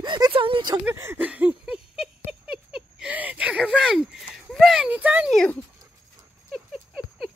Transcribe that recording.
It's on you, Tucker. Tucker, run! Run! It's on you!